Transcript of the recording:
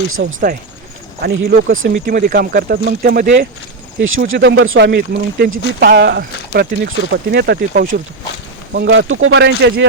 ही संस्था आहे आणि ही लोक समितीमध्ये काम करतात. मग त्यामध्ये हे शिवचिदंबर स्वामी आहेत, म्हणून त्यांची ती प्रातिनिधिक स्वरूपात ती नेतात ते पावशेर. मग तुकोबारायांच्या जे.